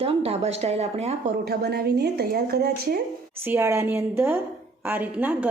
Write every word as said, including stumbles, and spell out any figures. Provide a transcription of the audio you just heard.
એકદમ ઢાબા સ્ટાઇલ આપણે આ પરોઠા બનાવીને તૈયાર કર્યા છે. શિયાળાની અંદર આ રીતના.